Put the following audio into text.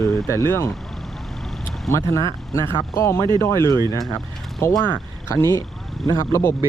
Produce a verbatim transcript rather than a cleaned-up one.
อแต่เรื่อง มรรถนะนะครับก็ไม่ได้ด้อยเลยนะครับ เพราะว่าคันนี้นะครับระบบเบรก